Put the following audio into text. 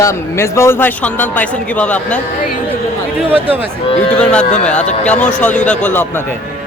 মেজবাউল ভাই সন্ধান পাইছেন কিভাবে আপনি? ইউটিউবের মাধ্যমে। ইউটিউবের মাধ্যমে। আচ্ছা, কেমন সহযোগিতা করলো আপনাকে?